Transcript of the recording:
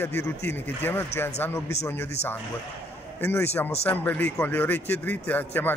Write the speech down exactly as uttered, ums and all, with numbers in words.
Di routine che di emergenza hanno bisogno di sangue e noi siamo sempre lì con le orecchie dritte a chiamare.